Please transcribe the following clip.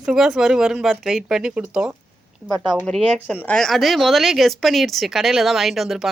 சுகாஸ் வருன்னு பார்த்து வெயிட் பண்ணி கொடுத்தோம். பட் அவங்க ரியாக்ஷன் அது முதலே கெஸ் பண்ணிருச்சு, கடையில் தான் வாங்கிட்டு வந்திருப்பாங்க.